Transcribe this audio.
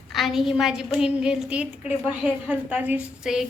आणि ही माझी बहीण गेलती तिकडे बाहेर हलता दिसते.